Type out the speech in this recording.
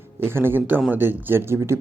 এখানে কিন্তু আমাদের চ্যাটজিপিটি।